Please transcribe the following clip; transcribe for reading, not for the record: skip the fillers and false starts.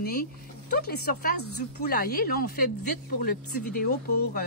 Toutes les surfaces du poulailler, là, on fait vite pour le petit vidéo pour